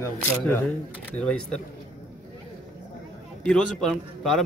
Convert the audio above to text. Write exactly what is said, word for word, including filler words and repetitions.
ఉత్సాహంగా నిర్వహిస్తారు. ఈరోజు ప్రారంభ.